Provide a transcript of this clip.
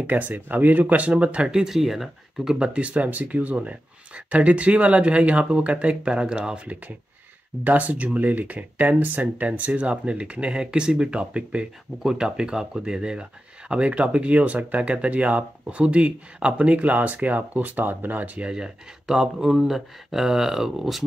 कैसे। अब ये जो क्वेश्चन नंबर 33 है ना, क्योंकि 32 तो MCQs होने हैं, 33 वाला जो है यहाँ पे वो कहता है एक पैराग्राफ लिखें, 10 जुमले लिखें, 10 सेंटेंसेस आपने लिखने हैं किसी भी टॉपिक पे, वो कोई टॉपिक आपको दे देगा। अब एक टॉपिक ये हो सकता है, कहता है जी आप खुद ही अपनी क्लास के आपको उस्ताद बना दिया जाए, तो आप उसमें।